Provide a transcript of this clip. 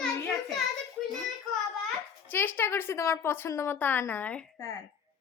চেষ্টা করছি তোমার পছন্দ মতো আনার। তাই।